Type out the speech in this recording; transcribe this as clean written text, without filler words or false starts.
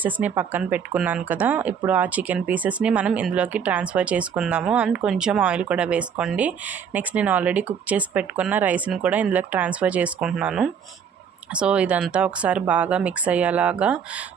పీసెస్ని పక్కన పెట్టుకున్నాను కదా, ఇప్పుడు ఆ చికెన్ పీసెస్ని మనం ఇందులోకి ట్రాన్స్ఫర్ చేసుకుందాము. అండ్ కొంచెం ఆయిల్ కూడా వేసుకోండి. నెక్స్ట్ నేను ఆల్రెడీ కుక్ చేసి పెట్టుకున్న రైస్ని కూడా ఇందులోకి ట్రాన్స్ఫర్ చేసుకుంటున్నాను. సో ఇదంతా ఒకసారి బాగా మిక్స్ అయ్యేలాగా.